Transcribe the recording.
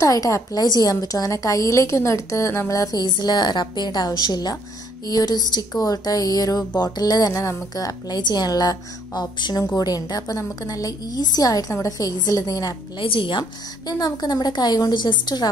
ആയിട്ട് അപ്ലൈ ചെയ്യാൻ പറ്റും. അങ്ങനെ കയ്യിലേക്കൊന്നും എടുത്ത് നമ്മൾ ഫേസിൽ റബ്ബ് ചെയ്യേണ്ട ആവശ്യമില്ല. ഈ ഒരു സ്റ്റിക്ക് പോലത്തെ ഈ ഒരു ബോട്ടിലിൽ തന്നെ നമുക്ക് അപ്ലൈ ചെയ്യാനുള്ള ഓപ്ഷനും കൂടിയുണ്ട്. അപ്പോൾ നമുക്ക് നല്ല ഈസി ആയിട്ട് നമ്മുടെ ഫേസിൽ ഇതിങ്ങനെ അപ്ലൈ ചെയ്യാം. പിന്നെ നമുക്ക് നമ്മുടെ കൈ കൊണ്ട് ജസ്റ്റ് റബ്ബ്